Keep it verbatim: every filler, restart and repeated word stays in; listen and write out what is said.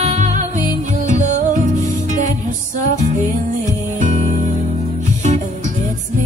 In your love, then you're softly lean and lets me.